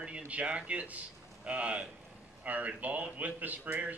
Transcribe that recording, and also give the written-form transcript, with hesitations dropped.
Guardian jackets are involved with the sprayers.